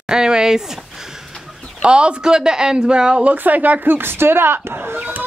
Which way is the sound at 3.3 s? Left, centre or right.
Right.